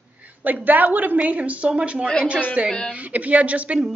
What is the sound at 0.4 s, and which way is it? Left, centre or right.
A woman's voice, right.